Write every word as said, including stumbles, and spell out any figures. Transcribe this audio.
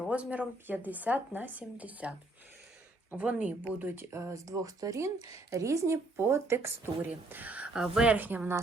Розміром п'ятдесят на сімдесят. Вони будуть з двох сторін різні по текстурі. Верхня в нас